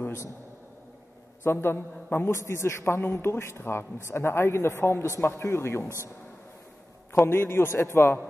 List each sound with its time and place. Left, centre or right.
0.0 s a sound: left
1.4 s a man's voice: left
2.3 s a man's voice: left
7.2 s a man's voice: left